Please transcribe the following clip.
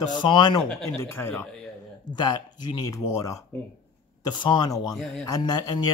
The final indicator that you need water. The final one. Yeah. And